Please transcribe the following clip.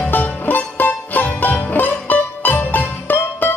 (no speech)